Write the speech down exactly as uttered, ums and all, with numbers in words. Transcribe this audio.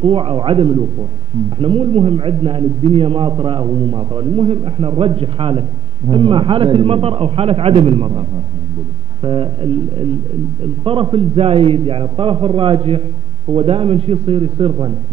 الوقوع أو عدم الوقوع. إحنا مو المهم عندنا أن الدنيا ماطرة أو مو ماطرة، المهم إحنا نرجح حالة إما حالة المطر أو حالة عدم المطر. فالطرف الزايد يعني الطرف الراجح هو دائما شو يصير؟ يصير ظن.